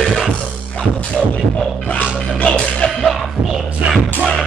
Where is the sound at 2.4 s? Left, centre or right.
Left.